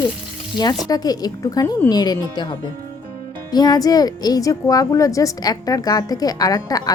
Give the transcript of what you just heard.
পেঁয়াজটাকে একটুখানি নেড়ে নিতে হবে। পেঁয়াজের এই যে কোয়াগুলো জাস্ট একটার গা থেকে আর একটা।